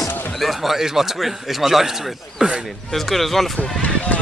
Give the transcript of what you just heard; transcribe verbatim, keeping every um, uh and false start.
And here's my, here's my twin. Here's my nose twin. It was good, it was wonderful.